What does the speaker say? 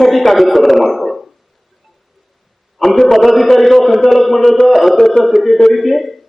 साठी कागदपत्र मागतो. आमचे पदाधिकारी किंवा संचालक मंडळाचा अध्यक्ष, सेक्रेटरी ते.